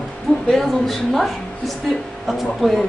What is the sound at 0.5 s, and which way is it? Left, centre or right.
Speech, centre.